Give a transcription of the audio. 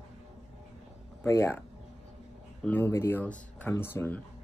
But yeah, new videos coming soon.